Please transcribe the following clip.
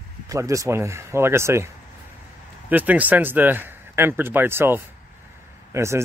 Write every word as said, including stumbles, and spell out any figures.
Plug this one in. Well, like I say, this thing sends the amperage by itself. And since